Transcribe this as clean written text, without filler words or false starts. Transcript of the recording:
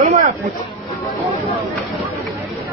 Nu mai apuci.